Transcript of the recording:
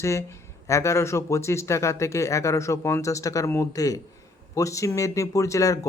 1125 টাকা থেকে 1150 টাকার মধ্যে। পশ্চিম মেদিনীপুর জেলার।